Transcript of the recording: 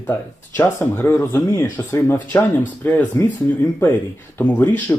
З часом герой розуміє, що своїм навчанням сприяє зміцненню імперії, тому вирішує.